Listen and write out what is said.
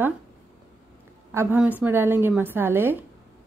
अब हम इसमें डालेंगे मसाले।